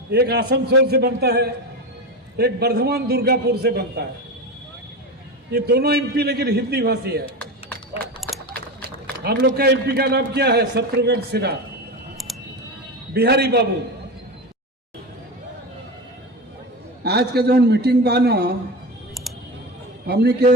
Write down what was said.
एक आसनसोल से बनता है, एक बर्धमान दुर्गापुर से बनता है। ये दोनों एमपी लेकिन हिंदी भाषी है। हम लोग का एमपी का नाम क्या है? शत्रुघ्न सिन्हा, बिहारी बाबू। आज के जो मीटिंग बा न, हमनी के।